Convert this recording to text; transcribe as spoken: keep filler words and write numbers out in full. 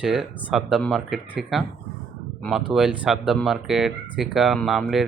Saddam market থেকে, Matuail Saddam market থেকে নামলে।